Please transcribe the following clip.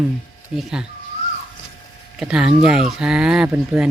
นี่ค่ะ กระถางใหญ่ค่ะเพื่อนๆ